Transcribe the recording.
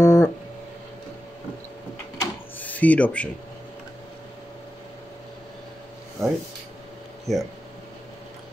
Feed option, right here.